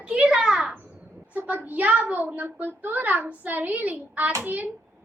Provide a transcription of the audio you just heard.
Kila! Sa pagyabong ng kulturang sariling atin.